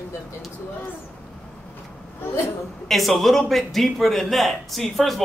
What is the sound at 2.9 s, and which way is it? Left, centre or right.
A man's voice, centre.